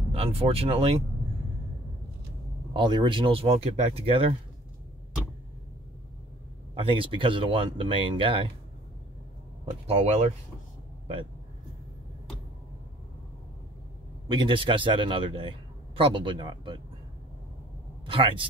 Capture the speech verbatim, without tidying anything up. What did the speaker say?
Unfortunately, all the originals won't get back together. I think it's because of the one, the main guy, what, Paul Weller. But we can discuss that another day. Probably not, but all right.